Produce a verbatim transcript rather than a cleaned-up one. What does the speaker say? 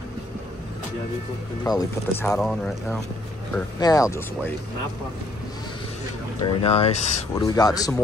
Probably put this hat on right now. Or, yeah, I'll just wait. Very nice. What do we got? Some more.